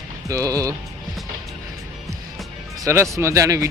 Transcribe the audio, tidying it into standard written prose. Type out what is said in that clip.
તો સરસ મજાની.